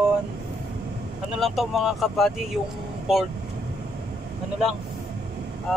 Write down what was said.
Ano lang to mga kabady, yung Ford. Ano lang,